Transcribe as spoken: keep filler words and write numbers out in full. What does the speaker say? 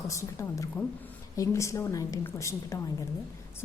Question கிட்ட வந்திருக்கும். இங்கிலீஷில் ஒரு நைன்டீன் கொஸ்டின் கிட்ட வாங்கியிருந்தேன். ஸோ.